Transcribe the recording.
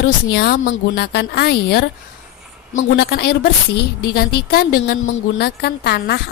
Harusnya menggunakan air bersih digantikan dengan menggunakan tanah.